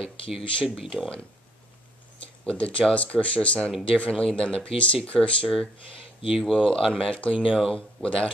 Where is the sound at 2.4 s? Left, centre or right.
Left.